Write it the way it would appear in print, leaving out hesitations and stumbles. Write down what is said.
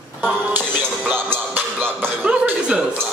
Keep me on the block, block, baby, block, baby. Who the frick is this?